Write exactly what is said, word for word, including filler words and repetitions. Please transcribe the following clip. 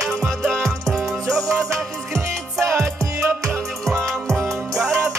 Мадам. Все в глазах искрится, от нее пьяный хлам.